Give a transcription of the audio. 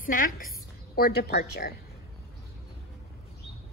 Snacks or departure.